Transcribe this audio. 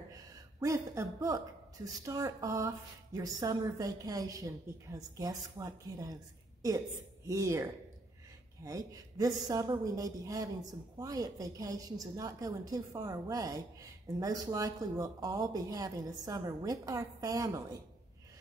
With a book to start off your summer vacation, because guess what, kiddos? It's here. Okay, this summer we may be having some quiet vacations and not going too far away, and most likely we'll all be having a summer with our family.